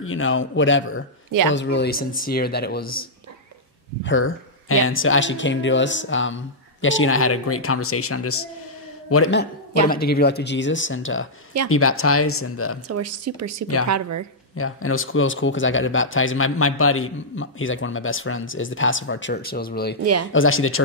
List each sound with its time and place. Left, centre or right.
0.0 s speech: left
4.0 s speech: left
12.8 s speech: right
14.6 s speech: left
20.0 s speech: right
20.3 s speech: left